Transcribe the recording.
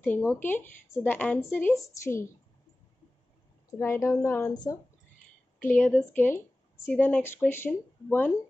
Thing. Okay, so the answer is 3. Write down the answer. Clear the scale. See the next question. 1.